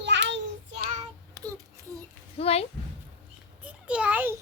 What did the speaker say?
શું આવ્યું?